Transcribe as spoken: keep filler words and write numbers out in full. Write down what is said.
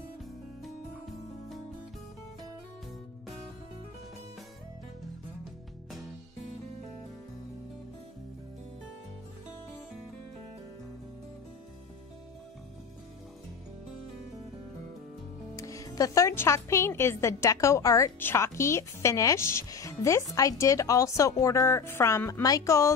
The third chalk paint is the DecoArt Chalky Finish. This I did also order from Michael's.